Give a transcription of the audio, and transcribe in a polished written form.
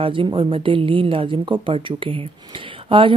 लाजिम और मद लीन लाजिम को पढ़ चुके हैं। आज।